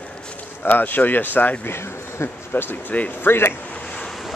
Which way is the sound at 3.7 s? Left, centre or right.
Left.